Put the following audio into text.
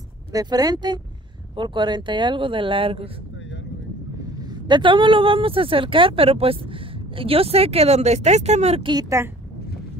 De frente por 40 y algo de largos. De todo lo vamos a acercar, pero pues yo sé que donde está esta marquita.